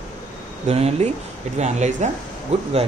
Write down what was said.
Then only it will analyze the good value.